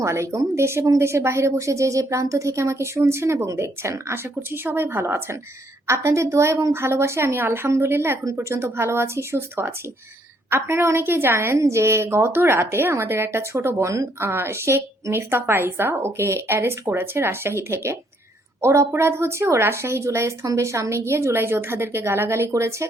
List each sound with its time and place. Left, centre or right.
0.0 s a woman's voice: right